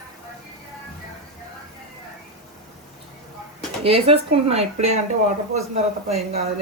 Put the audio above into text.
వేసేసుకుంటున్నా ఇప్పుడే, అంటే వాటర్ పోసిన తర్వాత ఏం కాదు.